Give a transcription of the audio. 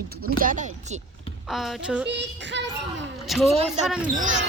누군지 알아야지. 아, 저 사람이.